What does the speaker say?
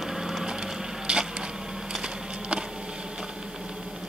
(no speech)